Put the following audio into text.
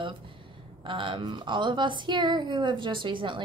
Of all of us here who have just recently